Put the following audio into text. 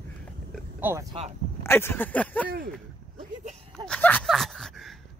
Oh, that's hot. Dude, look at that.